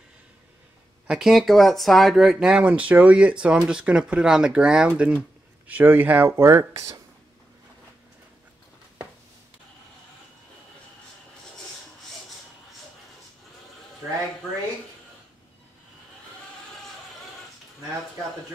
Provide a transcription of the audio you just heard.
I can't go outside right now and show you it, so I'm just going to put it on the ground and show you how it works. Drag brake. Now it's got the